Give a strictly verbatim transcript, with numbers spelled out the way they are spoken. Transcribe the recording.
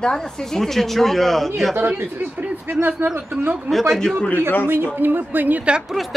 Да, В случае чего я... Нет, в принципе, в принципе, нас народ-то много. Мы по Это не делу приехали, мы не, мы, мы не так просто.